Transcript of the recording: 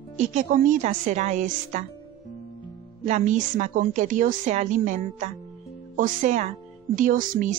¿Y qué comida será esta? La misma con que Dios se alimenta, o sea, Dios mismo.